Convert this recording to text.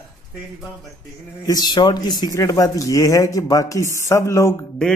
इस शॉट की सीक्रेट बात यह है कि बाकी सब लोग 1.5।